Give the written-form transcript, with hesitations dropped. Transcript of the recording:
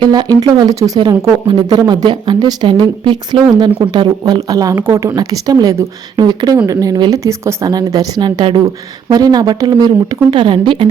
ఇలా ఇంట్లో వాళ్ళు చూసారనుకో మన ఇద్దరి మధ్య అండర్స్టాండింగ్ పీక్స్లో ఉందనుకుంటారు. వాళ్ళు అలా అనుకోవటం నాకు ఇష్టం లేదు. నువ్వు ఇక్కడే ఉండు, నేను వెళ్ళి తీసుకొస్తానని దర్శన్ అంటాడు. మరి నా బట్టలు మీరు ముట్టుకుంటారండి అని.